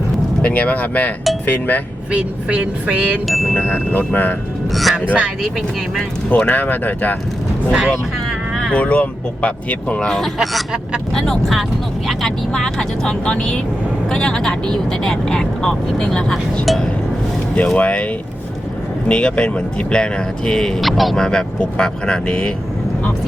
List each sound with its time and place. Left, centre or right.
0.4 s speech: left
2.0 s speech: centre
3.2 s speech: centre
3.5 s speech: left
4.7 s speech: centre
6.0 s speech: centre
7.7 s speech: centre
8.3 s vehicle: centre
8.7 s speech: left
10.3 s speech: centre
11.1 s speech: centre
17.7 s speech: centre
21.8 s speech: centre